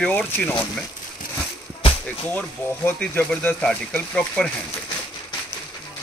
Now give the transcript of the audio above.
Pure chinon में एक और बहुत ही जबरदस्त article, proper hand.